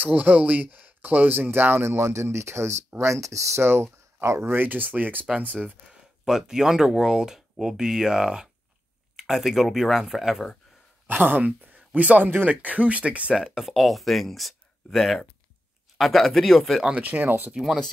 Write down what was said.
Slowly closing down in London because rent is so outrageously expensive. But the Underworld will be, I think it'll be around forever. We saw him do an acoustic set of all things there. I've got a video of it on the channel, so if you want to see